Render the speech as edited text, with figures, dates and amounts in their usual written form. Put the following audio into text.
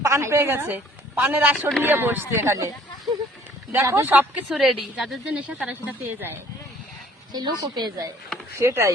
পান পেয়ে গেছে, পানের আসর নিয়ে বসছে এখানে। দেখো সবকিছু রেডি। যাদের যে নেশা তারা সেটা পেয়ে যায়, সেই লোকও পেয়ে যায়। সেটাই।